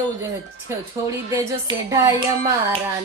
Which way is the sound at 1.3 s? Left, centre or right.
Centre.